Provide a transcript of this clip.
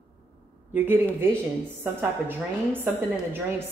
You're getting visions, some type of dream, something in the dream.